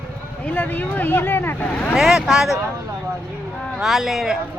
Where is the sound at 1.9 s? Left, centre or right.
Centre.